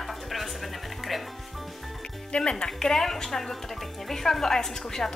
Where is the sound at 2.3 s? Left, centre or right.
Left.